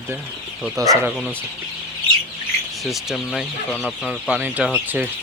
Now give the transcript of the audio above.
তো তাছাড়া কোনো সিস্টেম নাই, কারণ আপনার পানিটা হচ্ছে।